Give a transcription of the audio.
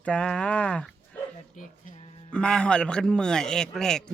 จ้า สวัสดีค่ะ มาฮอดแล้วพากันเมื่อยแอกแหลก